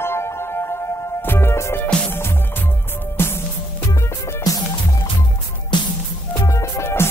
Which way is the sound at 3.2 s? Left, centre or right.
Left.